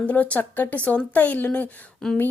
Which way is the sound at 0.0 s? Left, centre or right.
Left.